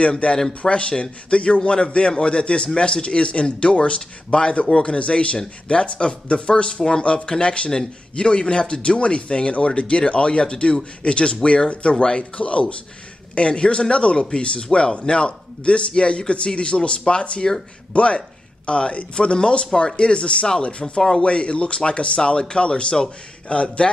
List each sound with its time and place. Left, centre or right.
0.2 s speech: left
19.1 s speech: left
20.8 s speech: left
21.2 s speech: left